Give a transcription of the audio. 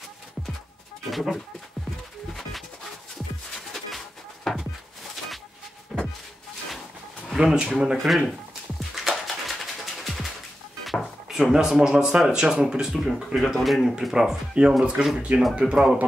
Пленочки мы накрыли. Все, мясо можно отставить. Сейчас мы приступим к приготовлению приправ. Я вам расскажу, какие нам приправы.